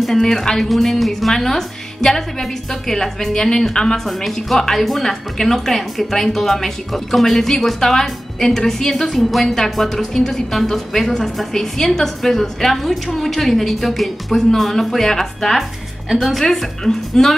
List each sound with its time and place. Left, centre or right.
0.0 s a woman's voice: centre